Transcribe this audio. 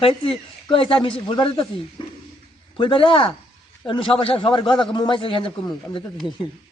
কইছি কইছি আমি ফুলবাড়ি দিতেছি, ফুলবাড়িয়া সবার সবার গদা কমু, মাইসের হ্যান্ড কমু, আমি দিতেছি।